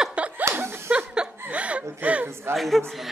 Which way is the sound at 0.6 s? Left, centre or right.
Right.